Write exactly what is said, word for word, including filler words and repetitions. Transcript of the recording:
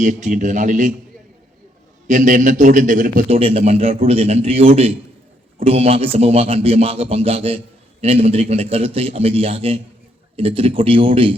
ஏற்றுகின்ற நாளிலே எந்த எண்ணத்தோடு, இந்த விருப்பத்தோடு, எந்த மன்றாட்டோடு, இந்த நன்றியோடு, குடும்பமாக, சமூகமாக, அன்பியமாக, பங்காக இணைந்து வந்திருக்கின்ற கருத்தை அமைதியாக இந்த திருக்கொடியோடு.